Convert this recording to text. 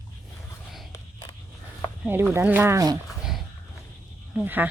ให้ดูด้านล่าง นี่ค่ะ